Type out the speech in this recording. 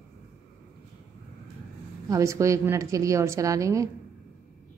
अब इसको 1 मिनट के लिए और चला लेंगे।